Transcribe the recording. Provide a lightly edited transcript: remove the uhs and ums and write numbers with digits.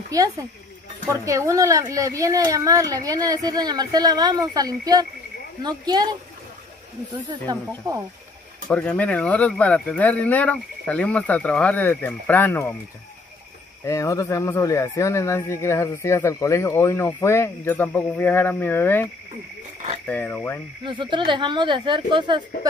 Empiece. Porque uno le viene a llamar, le viene a decir, doña Marcela, vamos a limpiar. No quiere. Entonces tampoco. Porque miren, nosotros para tener dinero salimos a trabajar desde temprano, mucha. Nosotros tenemos obligaciones, Nancy quiere dejar a sus hijas al colegio, hoy no fue, yo tampoco fui a dejar a mi bebé, pero bueno. Nosotros dejamos de hacer cosas.